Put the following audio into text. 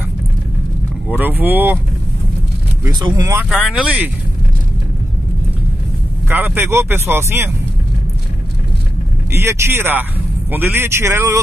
Agora eu vou ver se eu arrumo uma carne ali. O cara pegou, pessoal, assim, ó, ia tirar. Quando ele ia tirar, ele olhou.